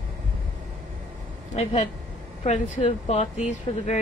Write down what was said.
I've had friends who have bought these for the very